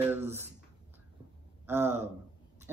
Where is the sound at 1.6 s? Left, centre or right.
Centre.